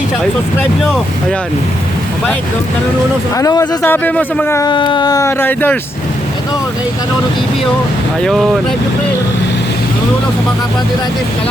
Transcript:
Subscribe nyo. Ayan. Mabait, nanunulong sa Ano masasabi mo sa mga riders? Ito, kay Kanono TV oh. Ayun. Subscribe nyo pre. Nanunulong sa mga kapatid riders.